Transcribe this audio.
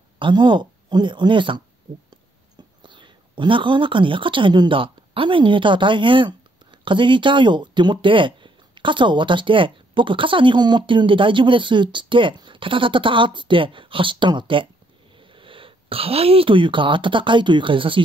お姉さん、お腹の中に赤ちゃんいるんだ。雨に濡れたら大変。風邪ひいちゃうよって思って、傘を渡して、僕傘2本持ってるんで大丈夫ですっつって、タタタタタっつって走ったんだって。可愛いというか、温かいというか優しい。